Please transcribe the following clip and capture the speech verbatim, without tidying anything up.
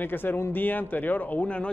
Que ser un día anterior o una noche.